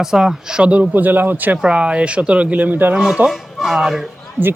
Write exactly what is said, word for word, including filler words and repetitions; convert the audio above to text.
সদর উপজেলা হচ্ছে প্রায় সতেরো কিলোমিটারের মতো, আর।